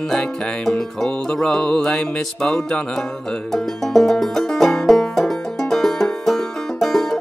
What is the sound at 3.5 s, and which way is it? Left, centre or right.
Banjo, centre.